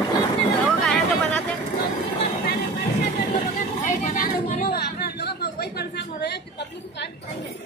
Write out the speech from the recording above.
लोग आए तो बनाते। वही परेशान हो रहे हैं कि पब्लिक को काम।